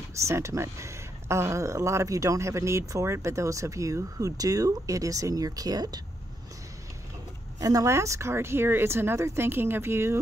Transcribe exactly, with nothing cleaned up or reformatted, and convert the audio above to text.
sentiment. Uh, a lot of you don't have a need for it, but those of you who do, it is in your kit. And the last card here is another thinking of you.